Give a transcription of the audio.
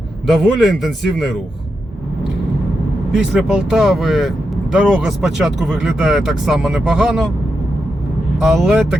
Доволі інтенсивний рух. Після Полтави дорога спочатку виглядає так само непогано, але.